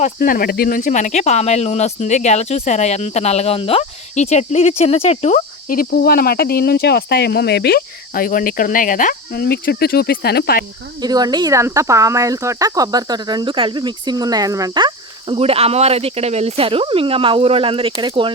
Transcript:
వస్తుంది అనమాట. దీని నుంచి మనకి పామాయిల్ నూనె వస్తుంది. గెల చూసారా ఎంత నల్లగా ఉందో. ఈ చెట్లు, ఇది చిన్న చెట్టు, ఇది పువ్వు అనమాట. దీని నుంచే వస్తాయేమో మేబీ. ఇదిగోండి ఇక్కడ ఉన్నాయి కదా, మీకు చుట్టూ చూపిస్తాను. ఇదిగోండి ఇదంతా పామాయిల్ తోట, కొబ్బరి తోట రెండు కలిపి మిక్సింగ్ ఉన్నాయన్నమాట. గుడి అమ్మవారు అయితే ఇక్కడే వెలిసారు. ఇంకా మా ఊరు వాళ్ళందరూ ఇక్కడే.